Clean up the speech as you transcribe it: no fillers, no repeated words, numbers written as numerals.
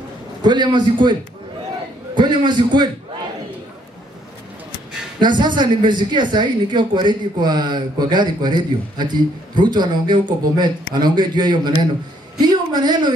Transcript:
Kweli ama si kweli? Kweli ama si kweli? Na sasa nimesikia saa hii nikiwa kwa radio, kwa gari kwa radio, ati Ruto anaongea huko Bomet, anaongea juu ya hiyo maneno. Hiyo maneno.